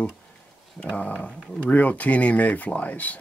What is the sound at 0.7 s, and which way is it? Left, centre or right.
Speech, left.